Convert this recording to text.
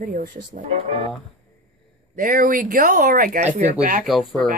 Video is just like. There we go. All right, guys. I think we should go for.